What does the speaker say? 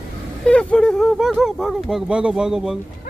ये पड़े हो, भागो भागो भागो भागो भागो भागो।